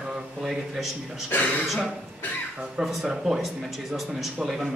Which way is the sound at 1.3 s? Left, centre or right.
Left.